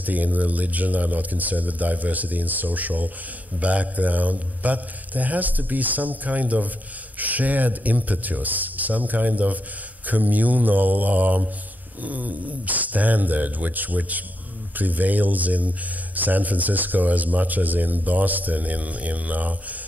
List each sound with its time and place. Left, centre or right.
0.0 s speech: right